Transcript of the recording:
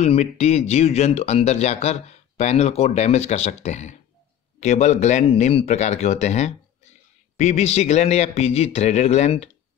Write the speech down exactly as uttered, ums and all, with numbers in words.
मिट्टी, जीव जंतु अंदर जाकर पैनल को डैमेज कर सकते हैं। केबल ग्लैंड निम्न प्रकार के होते हैं: पीवीसी ग्लैंड या PG threaded gland.